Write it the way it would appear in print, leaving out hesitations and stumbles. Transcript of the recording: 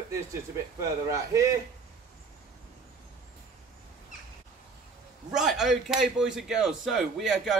Put this just a bit further out here. Right, okay, boys and girls, so we are going.